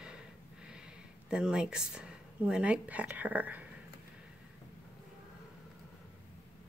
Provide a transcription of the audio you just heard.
than likes when I pet her.